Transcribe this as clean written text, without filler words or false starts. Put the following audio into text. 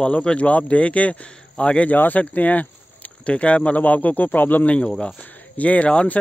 सवालों के जवाब दे के आगे जा सकते हैं, ठीक है, मतलब आपको कोई प्रॉब्लम नहीं होगा। ये ईरान से।